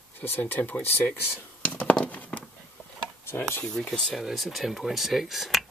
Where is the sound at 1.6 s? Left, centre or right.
Centre.